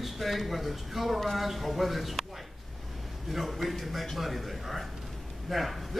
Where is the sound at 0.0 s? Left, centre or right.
Centre.